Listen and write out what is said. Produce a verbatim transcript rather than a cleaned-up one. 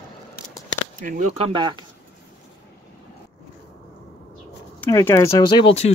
And we'll come back. Alright guys, I was able to